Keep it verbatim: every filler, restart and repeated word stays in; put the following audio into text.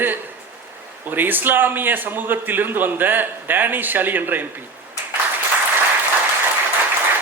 ஒரு இஸ்லாமிய சமூகத்திலிருந்து வந்த டேனிஷ் அலி என்ற எம்பி.